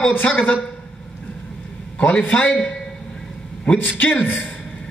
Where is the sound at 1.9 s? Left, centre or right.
Left.